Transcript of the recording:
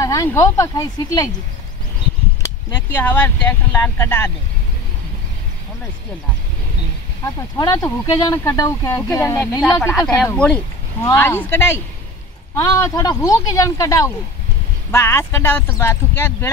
हाँ, गौ पा खाई सीखलाई जी। मैं किया हवार ट्रैक्टर लान कढा दे। बोलो इसके ला। हाँ, तो थोड़ा तो हुके जान कढाऊ के, हुके जान नीला की तो कढाऊ। बोली। हाँ। आज इस कढाई? हाँ, थोड़ा हुके जान कढाऊ। बा आज कढाओ तो बा तू क्या।